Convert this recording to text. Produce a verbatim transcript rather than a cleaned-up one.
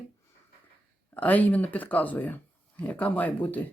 А іменно підказує, яка має бути.